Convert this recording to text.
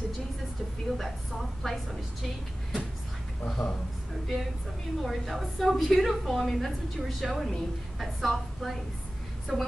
To Jesus to feel that soft place on his cheek. It's like, so dense. I mean, Lord, that was so beautiful. I mean, that's what you were showing me, that soft place. So when